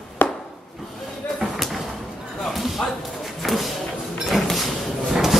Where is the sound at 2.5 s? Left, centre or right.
Centre.